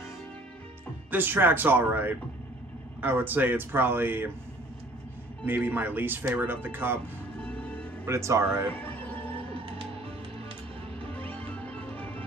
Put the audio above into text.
This track's alright. I would say it's probably maybe my least favorite of the cup, but it's alright.